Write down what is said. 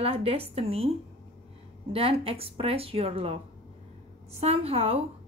Destiny dan Express Your Love. Somehow.